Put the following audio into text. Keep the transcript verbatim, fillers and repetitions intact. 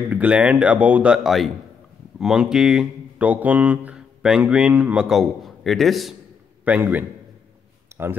Gland above the eye. Monkey, toucan, penguin, macaw. It is penguin. Answer.